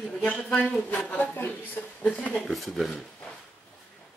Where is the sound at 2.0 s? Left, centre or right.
Centre.